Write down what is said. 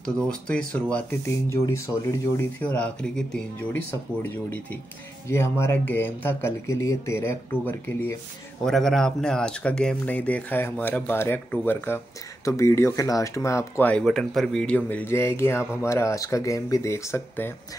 तो दोस्तों ये शुरुआती 3 जोड़ी सॉलिड जोड़ी थी और आखिरी की 3 जोड़ी सपोर्ट जोड़ी थी। ये हमारा गेम था कल के लिए 13 अक्टूबर के लिए। और अगर आपने आज का गेम नहीं देखा है हमारा 12 अक्टूबर का, तो वीडियो के लास्ट में आपको आई बटन पर वीडियो मिल जाएगी, आप हमारा आज का गेम भी देख सकते हैं।